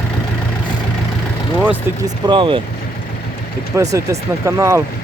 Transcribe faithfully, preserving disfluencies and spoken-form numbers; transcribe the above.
Ну, ось такі справи. Підписуйтесь на канал.